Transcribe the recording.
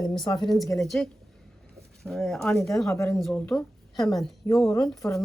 Misafiriniz gelecek. Aniden haberiniz oldu. Hemen yoğurun fırına.